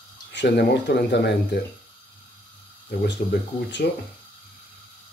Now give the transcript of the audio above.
Scende molto lentamente da questo beccuccio.